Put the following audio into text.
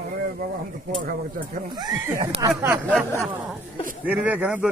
अरे बाबा, हम तो पोहा खाबा के चक्कर में। तेरी वे कहना।